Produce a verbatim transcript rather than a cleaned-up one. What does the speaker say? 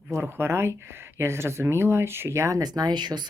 Ворхорай, я зрозуміла, що я не знаю, що.